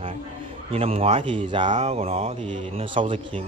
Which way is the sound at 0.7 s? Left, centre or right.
Right.